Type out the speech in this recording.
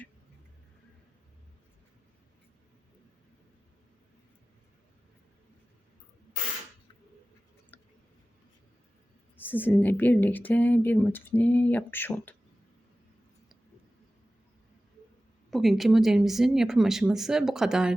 Sizinle birlikte bir motifini yapmış oldum. Bugünkü modelimizin yapım aşaması bu kadar.